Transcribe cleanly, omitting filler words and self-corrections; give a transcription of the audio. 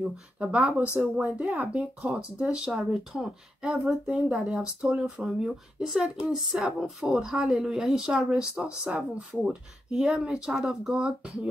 The Bible says, when they are being caught, they shall return everything that they have stolen from you. He said, in sevenfold, hallelujah, he shall restore sevenfold. Hear me, child of God.